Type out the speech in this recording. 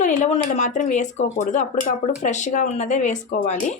నిలవ ఉన్నది మాత్రం వేసుకోకూడదు, అప్పటికప్పుడు ఫ్రెష్గా ఉన్నదే వేసుకోవాలి.